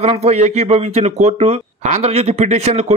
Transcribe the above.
వాదనతో ఏకీభవించిన court Andhra Jyothi పిటిషన్ను.